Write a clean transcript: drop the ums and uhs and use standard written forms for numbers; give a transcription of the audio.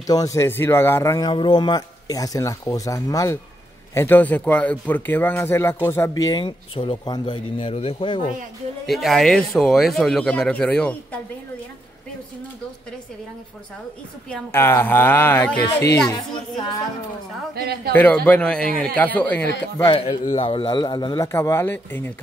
Entonces, si lo agarran a broma, hacen las cosas mal. Entonces, ¿por qué van a hacer las cosas bien solo cuando hay dinero de juego? Vaya, yo le A eso es lo que me refiero yo. Sí, tal vez lo dieran, pero si unos dos, tres se hubieran esforzado y supiéramos que Ajá, que sí. Pero bueno, en el caso, hablando de las cabales, en el